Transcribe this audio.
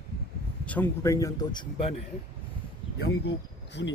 1900년도 중반에 영국 군이